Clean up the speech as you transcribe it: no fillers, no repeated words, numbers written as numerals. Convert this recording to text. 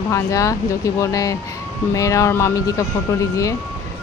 भांजा जो कि बोल रहे हैं मेरा और मामी जी का फ़ोटो लीजिए।